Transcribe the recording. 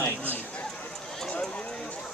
Night.